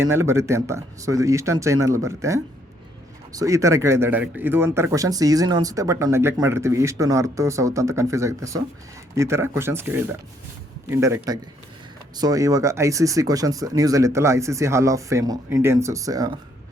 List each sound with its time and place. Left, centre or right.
0.0 s speech: centre